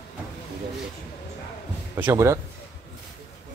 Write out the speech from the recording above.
Почем буряк?